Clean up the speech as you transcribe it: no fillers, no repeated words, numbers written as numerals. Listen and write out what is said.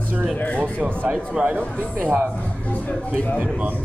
Certain wholesale sites where I don't think they have big minimums.